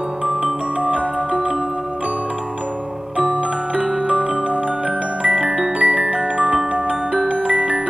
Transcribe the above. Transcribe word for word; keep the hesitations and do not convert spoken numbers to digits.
(no speech)